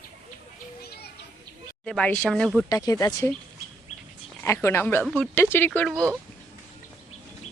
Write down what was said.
বাড়ির সামনে ভুট্টা ক্ষেত আছে, এখন আমরা ভুট্টা চুরি করব।